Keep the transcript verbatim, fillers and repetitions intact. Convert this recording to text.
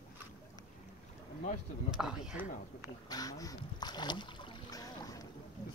And most of them are pregnant females, which is amazing. Mm.